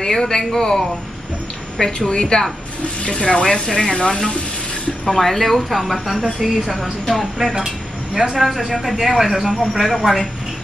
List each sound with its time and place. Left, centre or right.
0.0 s speech: centre
1.8 s speech: centre
5.0 s a woman's voice: centre
7.5 s a woman's voice: centre